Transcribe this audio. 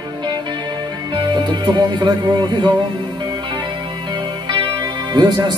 Det 't per óngelök waor gegaon. Dus es